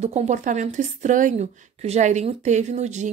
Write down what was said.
Do comportamento estranho que o Jairinho teve no dia.